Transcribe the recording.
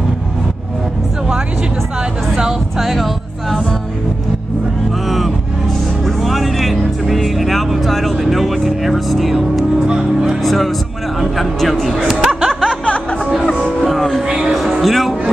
So why did you decide to self-title this album? We wanted it to be an album title that no one could ever steal. So someone, I'm joking. You know,